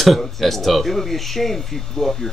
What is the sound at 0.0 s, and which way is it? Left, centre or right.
Speech, centre.